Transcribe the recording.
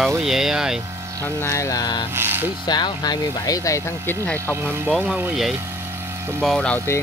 Quý vị ơi, hôm nay là thứ sáu 27 tây tháng 9 2024 hả quý vị. Combo đầu tiên.